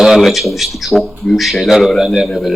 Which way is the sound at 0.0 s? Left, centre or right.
Centre.